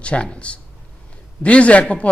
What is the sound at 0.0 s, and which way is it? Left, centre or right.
Speech, centre.